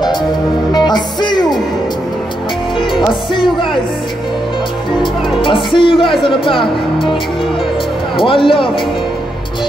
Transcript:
I see you. I see you guys. I see you guys in the back. One love.